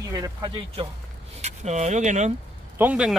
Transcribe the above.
이게 파져 있죠. 여기는 동백나무.